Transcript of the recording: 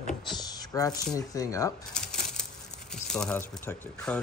Scratch anything up. It still has protective coating.